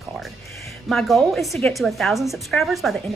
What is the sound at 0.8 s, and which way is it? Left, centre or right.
A woman's voice, centre.